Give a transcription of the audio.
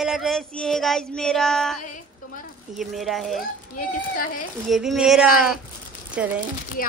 पहला ड्रेस ये है गाइस मेरा। तुम्हारा? ये मेरा है। ये किसका है? ये भी मेरा। चले। ये।